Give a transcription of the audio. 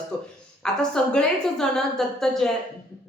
असतो. आता सगळेच जण दत्त.